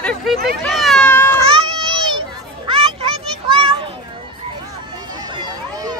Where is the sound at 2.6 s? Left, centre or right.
Right.